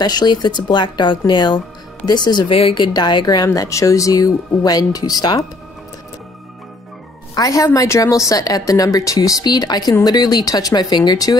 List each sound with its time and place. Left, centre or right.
0.0 s speech: left
3.4 s speech: left
7.3 s speech: left